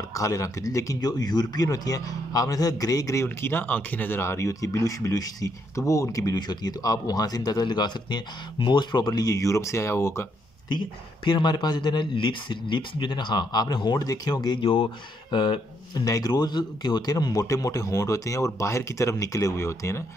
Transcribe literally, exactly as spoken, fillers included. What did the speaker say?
काले रंग के। लेकिन जो यूरोपियन होती हैं, आपने देखा ग्रे ग्रे उनकी ना आंखें नज़र आ रही होती है, ब्लूश ब्लूश सी, तो वो उनकी ब्लूश होती है। तो आप वहाँ से अंदाज़ा लगा सकते हैं मोस्ट प्रॉबेबली ये यूरोप से आया होगा, ठीक है। फिर हमारे पास जो है ना लिप्स, लिप्स जो है ना, हाँ आपने होंठ देखे होंगे जो नेग्रोज के होते हैं ना, मोटे मोटे होंठ होते हैं और बाहर की तरफ निकले हुए होते हैं ना।